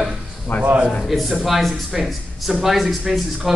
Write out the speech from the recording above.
Supplies expense. It's supplies expense. Supplies expense is closed.